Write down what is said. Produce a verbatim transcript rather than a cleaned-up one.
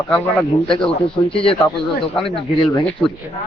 সকালবেলা ঘুম থেকে উঠে শুনছি যে তাপসের দোকানে গ্রিল ভেঙে চুরি।